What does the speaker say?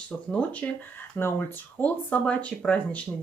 Часов ночи, на улице холод собачий, праздничный.